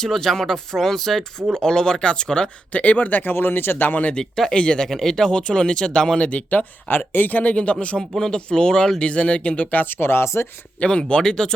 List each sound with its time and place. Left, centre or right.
0.0 s speech: centre
2.7 s speech: left
3.3 s speech: left
4.1 s speech: centre
4.9 s speech: centre
6.1 s speech: left
6.8 s speech: left
7.5 s speech: left
9.8 s speech: left
10.8 s speech: left